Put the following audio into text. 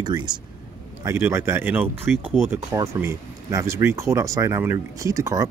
Degrees. I can do it like that, and it'll pre-cool the car for me. Now, if it's really cold outside and I want to heat the car up,